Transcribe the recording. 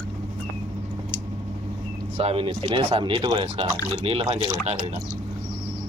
స్వామి, నేను తినే స్వామి, నీట్గా కూడా వేసుకో. మీరు నీళ్ళ పని చేయక.